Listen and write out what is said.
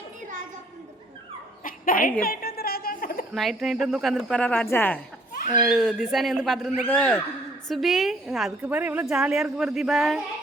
Night night வந்து உட்காந்துருப்பாரா ராஜா? திசானி வந்து பார்த்துட்டு இருந்ததோ. சுபி, அதுக்கு பாரு எவ்வளோ ஜாலியாக இருக்கு பாரு தீபா.